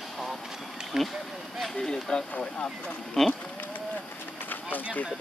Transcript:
ទីត្រង់អូយអត់ត្រង់ទី។